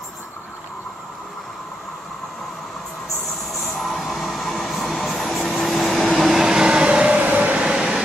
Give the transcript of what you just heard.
(no speech)